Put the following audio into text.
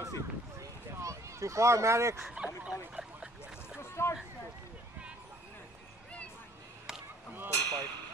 Too far, Maddox. 25.